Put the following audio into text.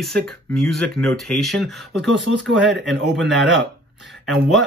Basic music notation. Let's go ahead and open that up. And what